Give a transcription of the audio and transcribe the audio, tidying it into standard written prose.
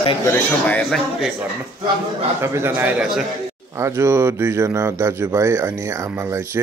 गरेको छौँ भाइहरूलाई त्यही घरमा सबैजना आइरहेछ। आज दुईजना दाजुभाइ अनि आमालाई चाहिँ।